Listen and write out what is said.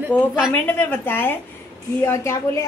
वो कमेंट में बताए कि और क्या बोले।